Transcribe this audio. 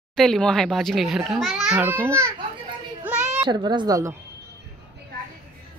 Limo है बाजी के घर का झाड़ को शरबरस डाल दो।